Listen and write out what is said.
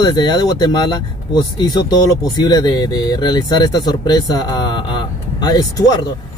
Desde allá de Guatemala, pues hizo todo lo posible de realizar esta sorpresa a Estuardo.